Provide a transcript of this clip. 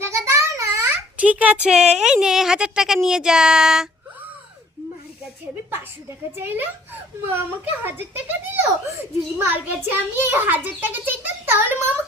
টাকা দাও না। ঠিক আছে, এই নে 1000 টাকা নিয়ে যা। মার কাছে আমি 500 টাকা চাইলাম, মা আমাকে 1000 টাকা দিল। যদি মার কাছে আমি এই 1000 টাকা চাইতাম তাহলে মা আমাকে